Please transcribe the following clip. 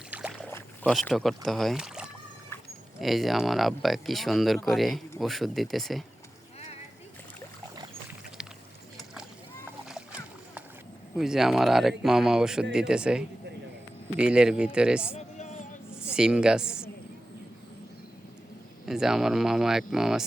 কষ্ট করতে হয়। এই যে আমার আব্বা কি সুন্দর করে ওষুধ দিতেছে। ওই যে আমার আরেক মামা ওষুধ দিতেছে। বিলের ভিতরে সিম গাছ। এই যে আমার মামা, এক মামা।